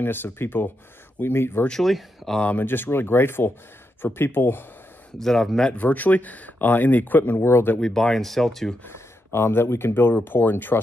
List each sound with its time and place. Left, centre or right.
0.0 s speech: left
1.8 s speech: centre
2.4 s speech: left
5.2 s speech: centre
5.7 s speech: left
7.4 s speech: left
7.8 s speech: centre
8.8 s speech: left